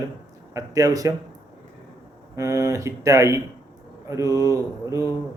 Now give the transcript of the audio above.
അത്യാവശ്യം ഹിറ്റായി. ഒരു ഒരു.